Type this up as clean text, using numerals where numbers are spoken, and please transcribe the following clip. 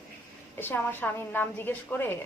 এসে আমার স্বামীর নাম জিজ্ঞেস করে।